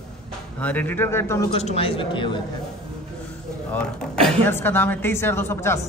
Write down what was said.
हाँ, radiator guard तो हम लोग कस्टमाइज भी किए हुए थे। और पैनियर्स का दाम है 23,250।